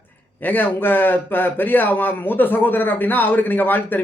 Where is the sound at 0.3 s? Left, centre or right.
Left.